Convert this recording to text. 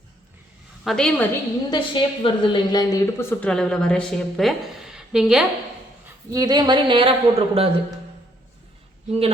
அதே மாதிரி இந்த ஷேப் வருது இல்லைங்களா, இந்த இடுப்பு சுற்றளவில் வர ஷேப்பு நீங்கள் இதே மாதிரி நேராக போட்டுறக்கூடாது. இங்கே.